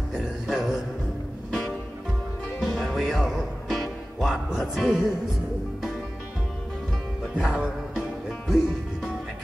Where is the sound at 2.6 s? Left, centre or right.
Centre.